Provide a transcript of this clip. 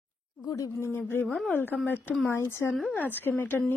Good evening everyone, welcome back to my channel. আজকে আমি একটা নিউ